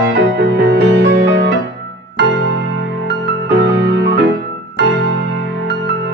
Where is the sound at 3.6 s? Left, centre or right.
Right.